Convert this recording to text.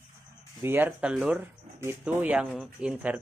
Biar telur itu yang